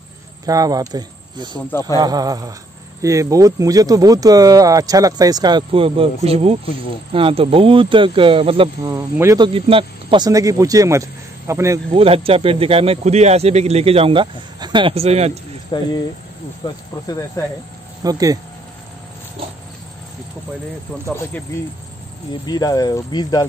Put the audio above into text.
क्या बात है. ये सोनचाफा है. हाँ, ये बहुत, मुझे तो बहुत अच्छा लगता है इसका खुशबू. खुशबू. हाँ, तो बहुत मतलब मुझे तो इतना पसंद है कि पूछिए मत. आपने बहुत अच्छा पेड़ दिखाया, मैं खुद ही ऐसे भी लेके जाऊंगा ऐसे में अच्छा. इसका ये उसका प्रोसेस ऐसा है. इसको पहले सोनचाफा के ये बीज डाल.